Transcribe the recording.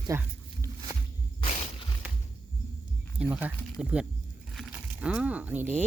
จ้ะ เห็นบ่คะเพื่อนๆ อ๋อ นี่เด้